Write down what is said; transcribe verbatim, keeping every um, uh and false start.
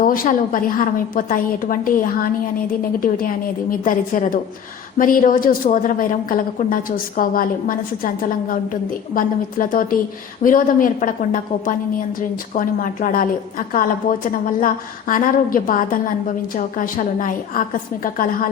దోషాలు పరిహారం అయిపోతాయి. ఎటువంటి హాని అనేది, నెగిటివిటీ అనేది మీ దరిచేరదు. మరి ఈరోజు సోదర వైరం కలగకుండా చూసుకోవాలి. మనసు చంచలంగా ఉంటుంది. బంధుమిత్రులతోటి విరోధం ఏర్పడకుండా కోపాన్ని నియంత్రించుకొని మాట్లాడాలి. అకాల భోజనం వల్ల అనారోగ్య బాధలను అనుభవించే అవకాశాలు ఉన్నాయి. ఆకస్మిక కలహాలు.